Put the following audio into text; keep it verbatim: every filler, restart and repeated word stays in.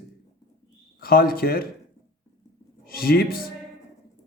Kalker, jips.